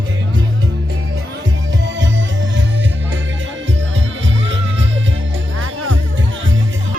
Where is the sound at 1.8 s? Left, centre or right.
Right.